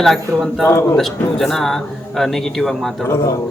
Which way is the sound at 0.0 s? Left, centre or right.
Centre.